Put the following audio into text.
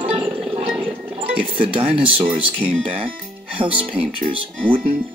If the dinosaurs came back, house painters wouldn't